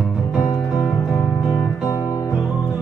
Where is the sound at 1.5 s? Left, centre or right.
Left.